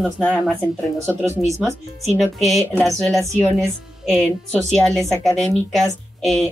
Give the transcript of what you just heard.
Nada más entre nosotros mismos, sino que las relaciones sociales, académicas,